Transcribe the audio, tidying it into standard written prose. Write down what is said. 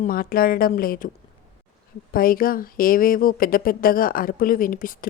మాట్లాడడం లేదు. పైగా ఏవేవో పెద్ద పెద్దగా అరుపులు వినిపిస్తున్నాయి.